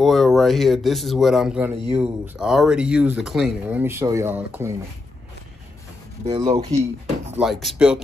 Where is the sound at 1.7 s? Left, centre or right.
Right.